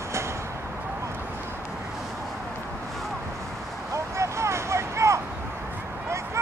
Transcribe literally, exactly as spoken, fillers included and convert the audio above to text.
Hold that line, wake up! Wake up!